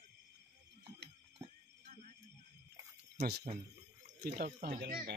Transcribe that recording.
Mas kan. Kita kan.